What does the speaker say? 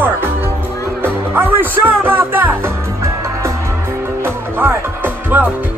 Are we sure about that? All right, well,